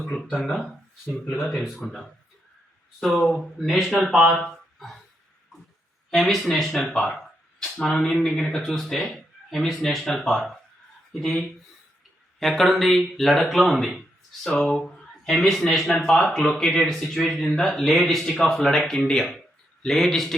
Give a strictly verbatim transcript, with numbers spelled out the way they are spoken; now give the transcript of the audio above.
క్లుప్తంగా సింపుల్గా తెలుసుకుందాం. So national park, Hemis National Park. మనం నేను కనుక చూస్తే హెమిస్ నేషనల్ పార్క్ ఇది ఎక్కడుంది? లడఖ్లో ఉంది. So Hemis National Park located situated in the Leh district of Ladakh, India. Leh district.